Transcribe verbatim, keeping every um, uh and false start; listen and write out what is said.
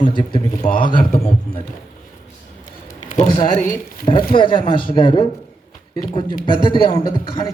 చెప్తే మీకు బాగా అర్థమవుతుంది అది. ఒకసారి భరద్వాజ మాస్టర్ గారు, ఇది కొంచెం పెద్దదిగా ఉంటుంది కానీ.